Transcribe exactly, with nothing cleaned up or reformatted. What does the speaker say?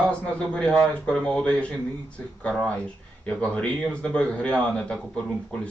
Нас оберігаєш, перемогу даєш і ницих караєш. Як грім з небес гряне, так у Перун в.